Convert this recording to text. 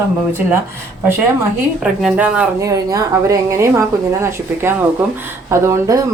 സംഭവിച്ചില്ല. പക്ഷേ മഹി പ്രഗ്നന്റാണെന്ന് അറിഞ്ഞു കഴിഞ്ഞാൽ അവരെങ്ങനെയും ആ കുഞ്ഞിനെ നശിപ്പിക്കാൻ നോക്കും. അതുകൊണ്ട്.